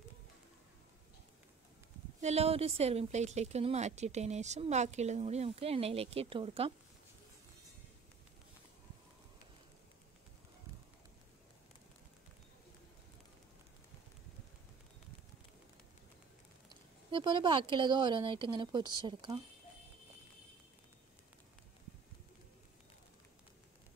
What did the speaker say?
ഇതെല്ലാം ഒരു സെർവിങ് പ്ലേറ്റിലേക്ക് ഒന്ന് മാറ്റിയിട്ടതിന് ശേഷം ബാക്കിയുള്ളതും കൂടി നമുക്ക് എണ്ണയിലേക്ക് ഇട്ട് കൊടുക്കാം. ഇതുപോലെ ബാക്കിയുള്ളത് ഓരോന്നായിട്ട് ഇങ്ങനെ പൊരിച്ചെടുക്കാം.